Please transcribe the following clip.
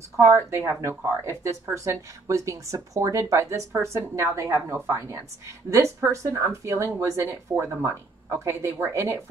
car, they have no car. If this person was being supported by this person, now they have no finance. This person, I'm feeling, was in it for the money. Okay, they were in it.